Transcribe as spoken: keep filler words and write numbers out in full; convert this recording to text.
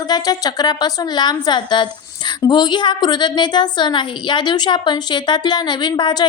निसर्गाच्या चक्रापासून लांब जातात. भोगी हा कृतज्ञतेचा सण आहे. या दिवशी आपण शेतातल्या नवीन भाज्या.